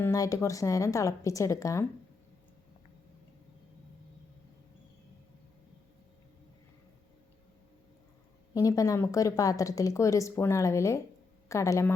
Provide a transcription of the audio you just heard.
നന്നായിട്ട് കുറച്ച് നേരം തിളപ്പിച്ചെടുക്കാം. ഇനിയിപ്പോൾ നമുക്കൊരു പാത്രത്തിലേക്ക് ഒരു സ്പൂൺ അളവിൽ കടലമാവ്.